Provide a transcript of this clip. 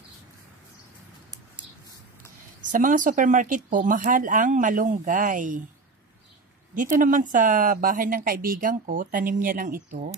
Sa mga supermarket po, mahal ang malunggay. Dito naman sa bahay ng kaibigan ko, tanim niya lang ito.